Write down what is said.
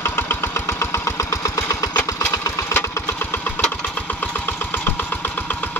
(no speech)